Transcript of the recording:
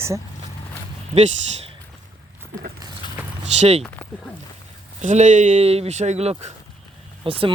বেশ সেই আসলে এই বিষয়গুলো হচ্ছে।